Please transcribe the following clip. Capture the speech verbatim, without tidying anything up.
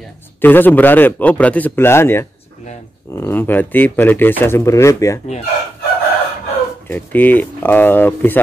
Desa Sumberurip. Oh, berarti sebelahan ya? Sebelahan. Hmm, berarti Balai Desa Sumberurip ya. Iya. Jadi eh, bisa.